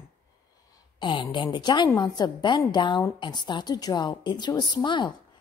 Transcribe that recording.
And then the giant monster bent down and started to draw. It drew a smile.